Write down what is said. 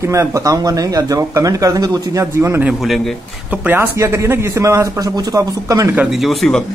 मैं बताऊंगा नहीं, जब आप कमेंट कर देंगे तो वो चीजें आप जीवन में नहीं भूलेंगे। तो प्रयास किया करिए ना कि जैसे मैं वहां से प्रश्न पूछूं तो आप उसको कमेंट कर दीजिए उसी वक्त।